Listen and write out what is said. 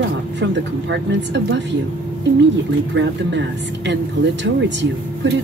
Drop from the compartments above you. Immediately grab the mask and pull it towards you. Put it